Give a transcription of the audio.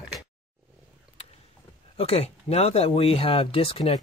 Okay, now that we have disconnected